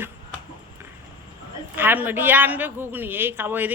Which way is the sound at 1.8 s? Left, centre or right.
Centre.